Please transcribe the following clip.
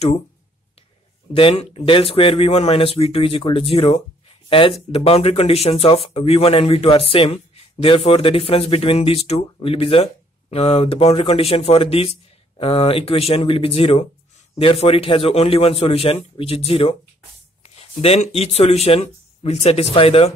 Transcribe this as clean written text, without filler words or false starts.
2. Then del square V1 minus V2 is equal to 0. As the boundary conditions of V1 and V2 are same, therefore the difference between these two will be the boundary condition for this equation will be 0. Therefore it has only one solution, which is 0. Then each solution will satisfy the